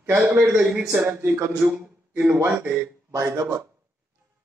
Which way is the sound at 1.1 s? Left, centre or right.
Right.